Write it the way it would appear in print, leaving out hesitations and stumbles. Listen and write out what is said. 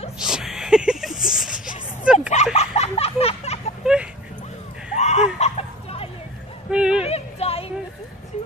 I'm dying. I am dying. This is too